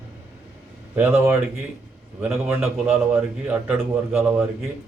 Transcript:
పేదవాడికి, వెనుకబడిన కులాల వారికి, అట్టడుగు వర్గాల వారికి.